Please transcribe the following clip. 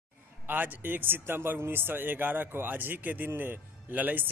आज 1 सितंबर 1911 को आज ही के दिन ने ललई।